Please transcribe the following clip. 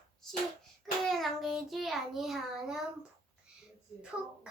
식을 남기지 아니하는.